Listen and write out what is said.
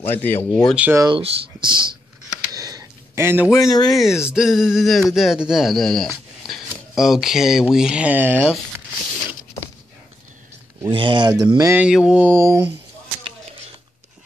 Like the award shows. And the winner is da, da, da, da, da, da, da, da. Okay, we have the manual.